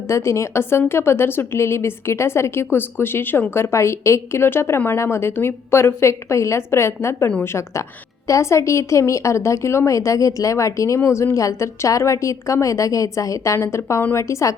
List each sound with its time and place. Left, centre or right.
0.1 s a woman's voice: left
13.6 s a woman's voice: left